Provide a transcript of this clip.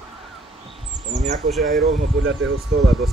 To mám akože aj rovno podľa toho stola.